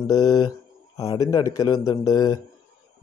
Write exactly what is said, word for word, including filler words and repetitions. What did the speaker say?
ആടിന്റെ അടുക്കലും എന്തുണ്ട്?